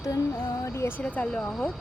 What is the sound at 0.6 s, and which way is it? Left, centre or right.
Music, left.